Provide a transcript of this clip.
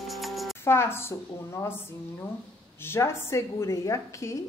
Faço o nozinho, já segurei aqui.